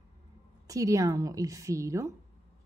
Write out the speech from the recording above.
Tiriamo il filo.